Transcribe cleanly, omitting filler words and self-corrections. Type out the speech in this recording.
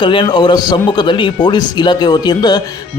ಕಲ್ಯಾಣ್ ಅವರ ಸಮ್ಮುಖದಲ್ಲಿ ಪೊಲೀಸ್ ಇಲಾಖೆ ವತಿಯಿಂದ.